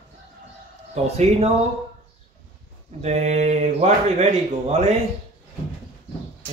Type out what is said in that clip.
Tocino de guarro ibérico, ¿vale?